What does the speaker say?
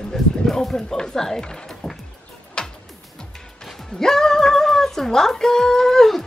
Let me open both sides. Yes, welcome.